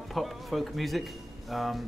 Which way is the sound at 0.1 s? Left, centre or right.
Centre.